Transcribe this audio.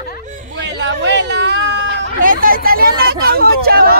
Vuela, vuela. Estoy saliendo con mucha.